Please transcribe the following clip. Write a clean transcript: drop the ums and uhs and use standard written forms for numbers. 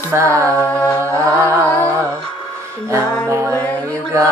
Smile. No matter where you go.